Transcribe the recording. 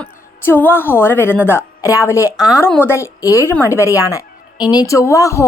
ചൊവ്വ ഹോര വരുന്നത് രാവിലെ 6 മുതൽ 7 മണി വരെയാണ്. ഇനി ചൊവ്വ.